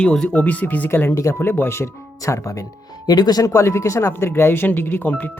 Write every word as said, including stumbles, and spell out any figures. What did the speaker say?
O B C, physical handicap হলে বয়সের ছাড় পাবেন। এডুকেশন কোয়ালিফিকেশান, আপনাদের graduation degree complete.